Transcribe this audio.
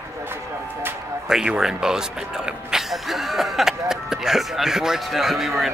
But you were in Bozeman. Yes, unfortunately we were in.